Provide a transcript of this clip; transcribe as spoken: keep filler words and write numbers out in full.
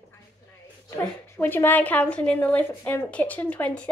Would you mind counting in the living um, kitchen twenty?